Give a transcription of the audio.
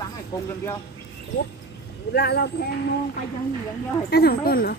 หลังไอ้กงอย่างเดียว เวลาเราแทงมองไปอย่างนี้อย่างเดียวให้ แค่สองต้นเหรอ?